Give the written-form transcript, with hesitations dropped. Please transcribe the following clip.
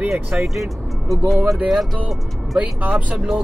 Excited to go over there. तो भाई आप सब लोग।